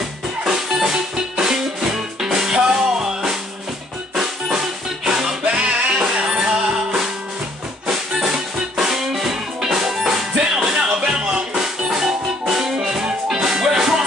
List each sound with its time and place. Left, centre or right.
0.4 s music: centre
4.1 s drum kit: centre
5.4 s music: centre